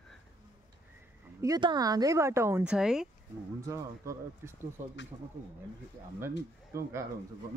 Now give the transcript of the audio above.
यो त हाँगैबाट हुन्छ है? हुन्छ, तर त्यस्तो सजिलोसँग त हुँदैन फेरि, हामीलाई नि एकदम गाह्रो हुन्छ गर्नु।